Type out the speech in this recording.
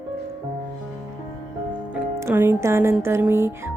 आणि त्यानंतर मी.